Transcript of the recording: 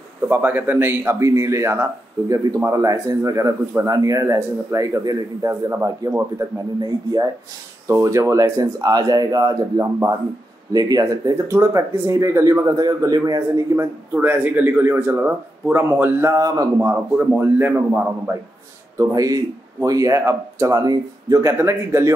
तो पापा कहते हैं नहीं अभी नहीं ले जाना, क्योंकि अभी तुम्हारा लाइसेंस वगैरह कुछ बना नहीं है, लाइसेंस अप्लाई कर दिया लेकिन टेस्ट देना बाकी है, वो अभी तक मैंने नहीं दिया है। तो जब वो लाइसेंस आ जाएगा, जब हम बाद में लेके जा सकते हैं, जब थोड़ा प्रैक्टिस यहीं पे गलियों में करते हैं, गलियों में ऐसे नहीं कि मैं थोड़ा ऐसी गली गलियों में चला रहा हूँ, पूरा मोहल्ला मैं घुमा रहा हूँ, पूरे मोहल्ले में घुमा रहा हूँ मैं बाइक। तो भाई वही है, अब चलानी जो कहते हैं ना कि गलियों।